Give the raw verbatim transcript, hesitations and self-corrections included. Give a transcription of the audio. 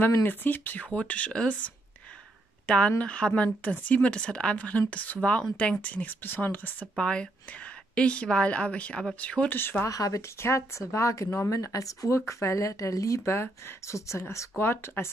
Wenn man jetzt nicht psychotisch ist, dann hat man, dann sieht man das halt einfach, nimmt das so wahr und denkt sich nichts Besonderes dabei. Ich, weil aber ich aber psychotisch war, habe die Kerze wahrgenommen als Urquelle der Liebe, sozusagen als Gott, als